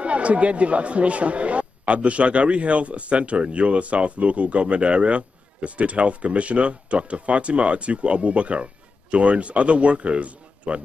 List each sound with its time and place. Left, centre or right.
0.0 s speech: right